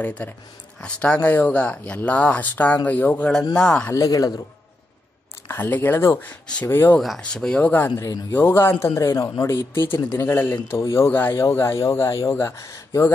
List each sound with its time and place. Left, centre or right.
0.0 s speech: centre
3.9 s a man's voice: left
5.5 s speech: left
7.2 s a man's voice: centre; by 11.4 s left
11.5 s a man's voice: left